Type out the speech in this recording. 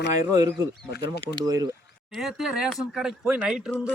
3000 ரூபா இருக்குது, பத்திரமா கொண்டு போயிருவேன். நேற்றே ரேஷன் கடைக்கு போய் நைட் இருந்து.